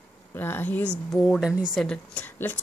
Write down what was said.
He is bored and he said that let's